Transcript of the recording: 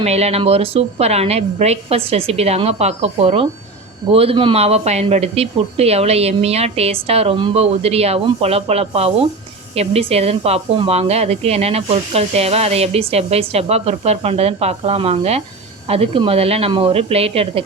மேலே நம்ம ஒரு சூப்பரான பிரேக்ஃபாஸ்ட் ரெசிபி தாங்க பார்க்க போகிறோம். கோதுமை மாவை பயன்படுத்தி புட்டு எவ்வளோ எம்மியாக, டேஸ்ட்டாக, ரொம்ப உதிரியாகவும் பொல பொலப்பாகவும் எப்படி செய்கிறதுன்னு பார்ப்போம் வாங்க. அதுக்கு என்னென்ன பொருட்கள் தேவை, அதை எப்படி ஸ்டெப் பை ஸ்டெப்பாக ப்ரிப்பேர் பண்ணுறதுன்னு பார்க்கலாம் வாங்க. அதுக்கு முதல்ல நம்ம ஒரு பிளேட் எடுத்துக்கலாம்.